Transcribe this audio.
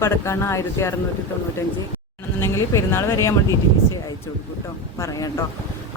അടക്കമാണ് 1695 ആണെന്നുണ്ടെങ്കിൽ പെരുന്നാൾ വരെ നമ്മൾ DTDC അയച്ചു കൊടുക്കും കേട്ടോ, പറയാം കേട്ടോ.